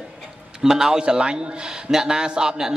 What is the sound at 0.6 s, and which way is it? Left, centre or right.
A man's voice, centre.